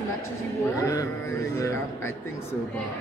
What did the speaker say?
Matches you wore? Yeah, I think so, but.